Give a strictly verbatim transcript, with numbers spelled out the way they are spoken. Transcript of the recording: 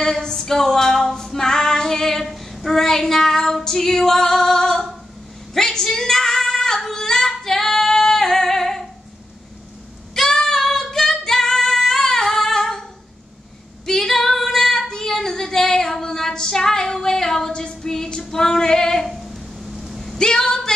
Go off my head right now to you all. Preaching out laughter. Go, go down. Be down at the end of the day. I will not shy away. I will just preach upon it. The old